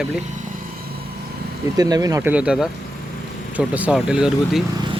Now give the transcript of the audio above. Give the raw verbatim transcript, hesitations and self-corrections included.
आपली. इथे नवीन हॉटेल होतं आता, छोटंसं हॉटेल घरगुती.